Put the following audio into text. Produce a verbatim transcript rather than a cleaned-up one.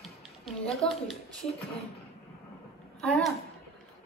მინდა გაღვიძო ჩიტი. არა.